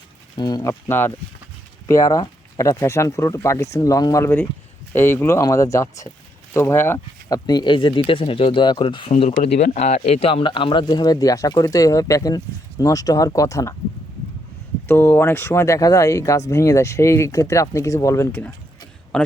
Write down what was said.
আপনার পেয়ারা, একটা fashion fruit, Pakistani long mulberry, এইগুলো আমাদের যাচ্ছে। তো ভাইয়া আপনি এই যে দিতেছেন, এটা দয়া করে একটু সুন্দর করে দিবেন। আর এই তো আমরা যেভাবে দিই, আশা করি তো এইভাবে প্যাকিং নষ্ট হওয়ার কথা না। তো অনেক সময় দেখা যায় গাছ ভেঙে যায়, সেই ক্ষেত্রে আপনি কিছু বলবেন কিনা? অনেক।